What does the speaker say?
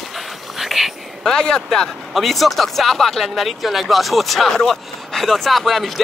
Okay. Megjöttem, ami itt szoktak cápák lenni, mert itt jönnek be az óceánról, de a cápa nem is.